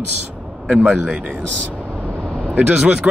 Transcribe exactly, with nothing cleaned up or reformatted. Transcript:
And my ladies, it is with great